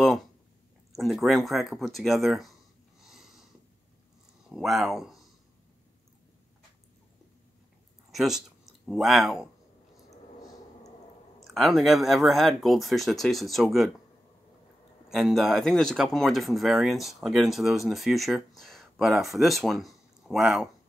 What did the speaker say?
And the graham cracker put together. Wow. Just wow. I don't think I've ever had Goldfish that tasted so good. And I think there's a couple more different variants. I'll get into those in the future. But for this one, wow.